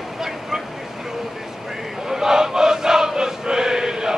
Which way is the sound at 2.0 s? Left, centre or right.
Centre.